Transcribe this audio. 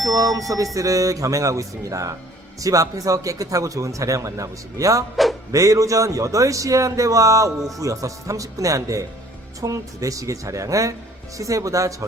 홈 서비스를 겸행하고 있습니다. 집 앞에서 깨끗하고 좋은 차량 만나보시고요. 매일 오전 8시에 한 대와 오후 6시 30분에 한 대, 총 2대씩의 차량을 시세보다